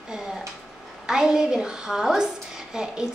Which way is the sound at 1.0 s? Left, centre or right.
Centre.